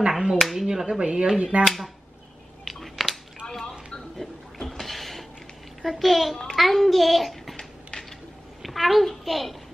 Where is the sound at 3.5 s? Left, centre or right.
Centre.